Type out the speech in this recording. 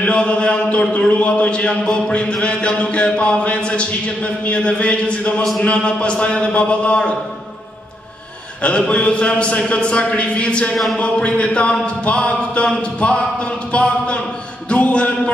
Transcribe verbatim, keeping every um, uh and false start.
Lodhë dhe janë torturu ato që janë bo prind vet, janë duke e pa vetë se ç'hiqet me fëmijët e vegjël, sidomos nënat, pastaj edhe baballarët. Edhe po ju them se këtë sakrificë e kanë bo prindit tanë të paktën, të paktën, të paktën, duhet.